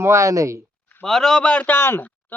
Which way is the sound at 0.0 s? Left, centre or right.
Right.